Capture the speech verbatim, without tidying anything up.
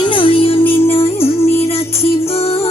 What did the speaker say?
নয়নে নয়নে রাখিব।